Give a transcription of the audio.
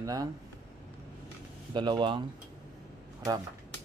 Ng dalawang RAM.